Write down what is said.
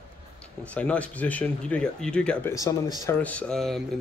I'd say nice position. You do get a bit of sun on this terrace in